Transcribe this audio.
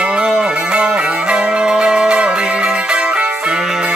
Se.